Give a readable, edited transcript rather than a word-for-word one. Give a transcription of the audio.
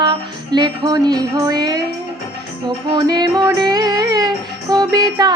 লেখনী হয়ে গোপনে মোরে কবিতা।